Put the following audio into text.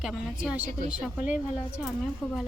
কেমন আছো? আশা করি সকলেই ভালো আছো, আমিও খুব ভালো।